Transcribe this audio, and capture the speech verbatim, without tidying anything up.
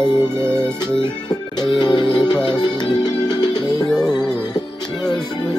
You bless me. Possibly. Bless me.